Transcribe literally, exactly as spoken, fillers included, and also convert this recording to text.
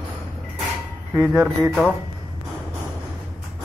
Feeder dito.